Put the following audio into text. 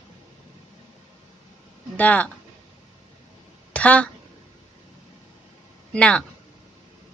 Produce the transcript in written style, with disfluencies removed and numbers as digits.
The, ഥ, ന.